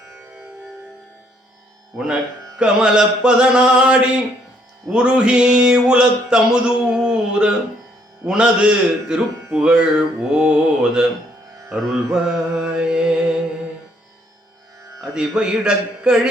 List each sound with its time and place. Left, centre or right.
1.9 s speech: right
5.6 s a sound: centre
8.3 s speech: centre
12.1 s music: centre
15.0 s speech: centre